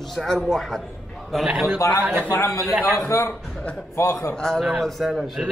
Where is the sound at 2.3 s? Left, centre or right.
Left.